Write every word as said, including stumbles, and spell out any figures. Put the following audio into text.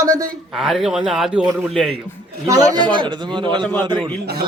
ആരെങ്കിലും വന്ന ആദ്യം ഓർഡർ പുള്ളിയായിരിക്കും. ഈ നോട്ടം മാത്രം- ഈ നോട്ടം മാത്രം ഈ.